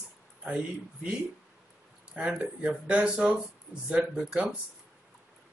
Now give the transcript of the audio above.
IV and f dash of z becomes